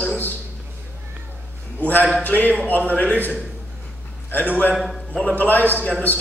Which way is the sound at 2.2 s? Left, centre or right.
Left.